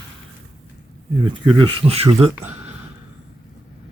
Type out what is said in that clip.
Evet, görüyorsunuz şurada.